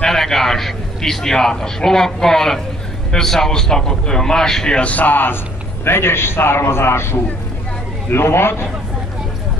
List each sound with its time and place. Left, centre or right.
0.0 s a man's voice: centre
4.7 s a man's voice: left
5.9 s a man's voice: left